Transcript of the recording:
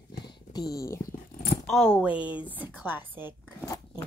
The always classic.